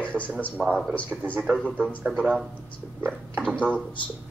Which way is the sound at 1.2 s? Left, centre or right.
Right.